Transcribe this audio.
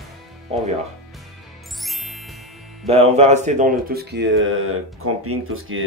On verra. Ben, on va rester dans tout ce qui est camping, tout ce qui est.